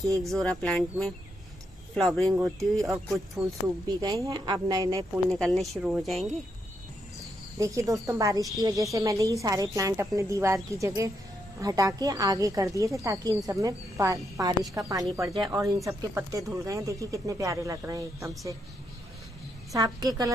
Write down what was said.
एक ज़ोरा प्लांट में फ्लावरिंग होती हुई और कुछ फूल सूख भी गए हैं, अब नए नए फूल निकलने शुरू हो जाएंगे। देखिए दोस्तों, बारिश की वजह से मैंने ये सारे प्लांट अपने दीवार की जगह हटा के आगे कर दिए थे ताकि इन सब में बारिश का पानी पड़ जाए। और इन सब के पत्ते धुल गए हैं, देखिए कितने प्यारे लग रहे हैं एकदम से। सबके कलर।